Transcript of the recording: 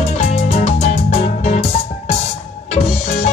(no speech)